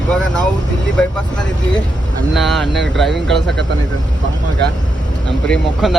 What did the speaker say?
ಇವಾಗ ನಾವು ದಿಲ್ಲಿ ಬೈಪಾಸ್ ಮೇಲೆ ಇದ್ದೀವಿ. ಅಣ್ಣ ಡ್ರೈವಿಂಗ್ ಕಳ್ಸಕತ್ತಾನ. ಇದು ಮಗ ನಮ್ಮ ಪ್ರೀ ಮುಖಂದ.